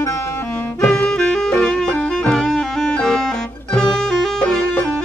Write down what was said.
(no speech)